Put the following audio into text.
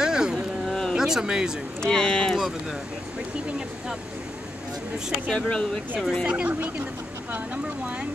Hello. That's amazing. Yes. I'm loving that. We're keeping it up. The second, Several weeks already. Yeah, the second week in the number one.